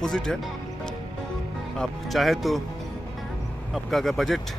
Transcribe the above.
Opposite है। आप चाहे तो आपका अगर बजट